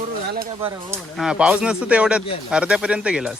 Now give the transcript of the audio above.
झाला का बरं हो. हा, पाऊस नसतो तर एवढ्यात अर्ध्यापर्यंत गेला.